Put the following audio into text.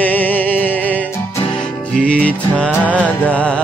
Gitanda.